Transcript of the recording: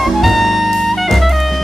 (no speech)